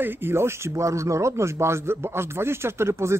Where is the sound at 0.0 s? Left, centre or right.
Right.